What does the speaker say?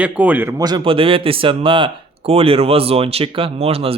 Є колір. Можемо подивитися на колір вазончика. Можна.